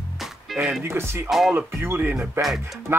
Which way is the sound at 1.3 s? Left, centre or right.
Centre.